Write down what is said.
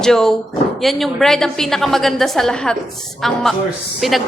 Joe. Yan yung bride ang pinakamaganda sa lahat. Ang pinag